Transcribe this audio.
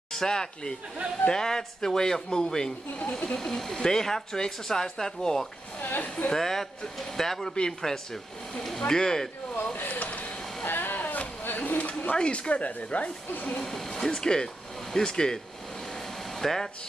Exactly. That's the way of moving. They have to exercise that walk. That will be impressive. Good. Well, he's good at it, right? He's good. He's good. That's